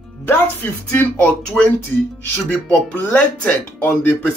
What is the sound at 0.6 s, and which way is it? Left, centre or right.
Speech, left.